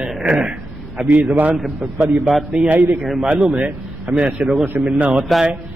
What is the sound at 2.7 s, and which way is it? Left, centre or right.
Speech, right.